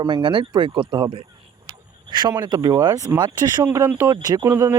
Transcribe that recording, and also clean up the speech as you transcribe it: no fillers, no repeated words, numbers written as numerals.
Permanganate প্রয়োগ করতে হবে। সম্মানিত ভিউয়ার্স, মাছ চাষ সংক্রান্ত যে কোনো ধরনের